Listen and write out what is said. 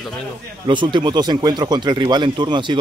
Domingo. Los últimos dos encuentros contra el rival en turno han sido